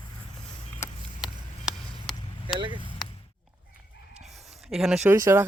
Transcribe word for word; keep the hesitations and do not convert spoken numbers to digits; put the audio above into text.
এখানে সরিষা রাখা।